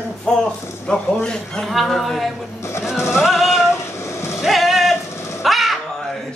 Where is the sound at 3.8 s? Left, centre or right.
Left.